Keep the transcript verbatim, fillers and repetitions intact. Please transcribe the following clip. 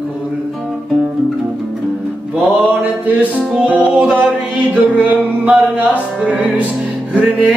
Barnet det skådar i drömmarnas brus hur en.